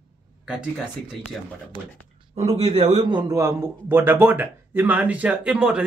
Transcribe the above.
katika sekta itũ ya bodaboda. Nũndũ kwĩthĩa wĩ mũndũ wa bodaboda, yĩmaanisha ĩ mota.